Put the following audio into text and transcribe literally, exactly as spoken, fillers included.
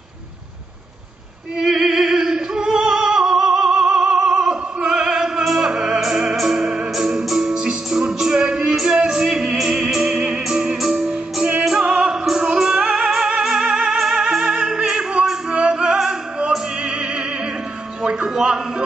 Il tuo fedel si strugge di desir, e la crudel mi vuoi veder morir, poi quando.